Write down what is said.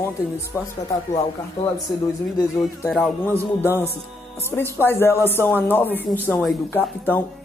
Ontem no Esporte Espetacular, o Cartola FC 2018 terá algumas mudanças. As principais delas são a nova função aí do capitão.